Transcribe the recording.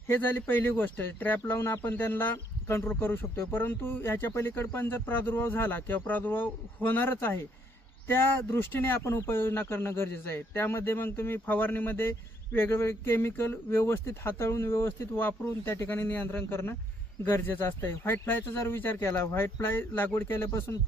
हे झाली पहिली गोष्ट. ट्रॅप लावून आपण त्यांना कंट्रोल करू शकतो, परंतु ह्याच्या पलीकडे पण जर प्रादुर्भाव झाला किंवा प्रादुर्भाव होणारच आहे, त्या दृष्टीने आपण उपाययोजना करणं गरजेचं आहे. त्यामध्ये मग तुम्ही फवारणीमध्ये वेगवेगळे केमिकल व्यवस्थित हाताळून, व्यवस्थित वापरून त्या ठिकाणी नियंत्रण करणं गरजेचं असतं. व्हाईट फ्लायचा जर विचार केला, व्हाईट फ्लाय लागवड केल्यापासून.